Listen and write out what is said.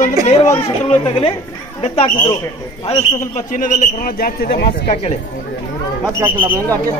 ಅಂದ್ರೆ ನೇರವಾಗಿ ಶತ್ರುಗಳು ತಗಲಿ ಡೆತ್ ಆಗ್ತಿದ್ರು. ಆದಷ್ಟು ಸ್ವಲ್ಪ ಚೀನಾದಲ್ಲಿ ಕೊರೋನಾ ಜಾಸ್ತಿ ಇದೆ, ಮಾಸ್ಕ್ ಹಾಕೊಳ್ಳಿ, ಮಾಸ್ಕ್ ಹಾಕಿಲ್ಲ ಹೆಂಗ ಅಡ್ಜಸ್ಟ್.